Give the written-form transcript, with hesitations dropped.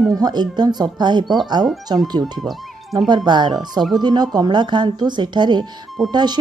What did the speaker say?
ମୁହଁ ଏକଦମ ସଫା ହେବ ଆଉ ଚମକି ଉଠିବ। ନମ୍ବର 12, ସବୁଦିନ କମଳା ଖାଆନ୍ତୁ। ସେଠାରେ ପୋଟାସିୟମ।